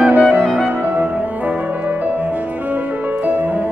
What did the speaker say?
(no speech)